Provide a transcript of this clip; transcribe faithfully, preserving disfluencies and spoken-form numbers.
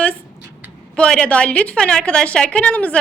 Bu arada lütfen arkadaşlar kanalımıza